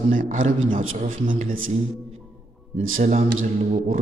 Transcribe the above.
ናይ ዓረብኛ ጽሑፍ መግለጺ ንሰላም ዘለዎ።